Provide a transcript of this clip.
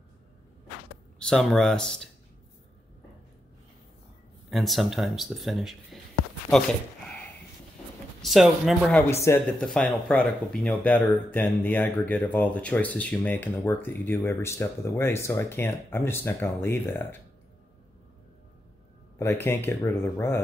Some rust, and sometimes the finish. Okay. So remember how we said that the final product will be no better than the aggregate of all the choices you make and the work that you do every step of the way. So I'm just not going to leave that. But I can't get rid of the rust.